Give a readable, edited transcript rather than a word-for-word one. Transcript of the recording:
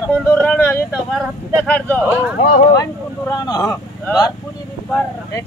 कुंदूर राणा ये तो बार देखाड़जो। हो, हो। मन कुंदूर राणा। बार पूरी भी बार।